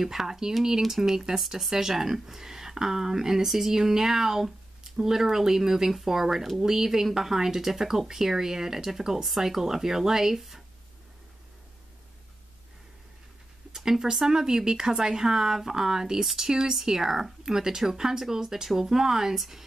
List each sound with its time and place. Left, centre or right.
0.0 s speech: centre
13.7 s a sound: centre
14.3 s speech: right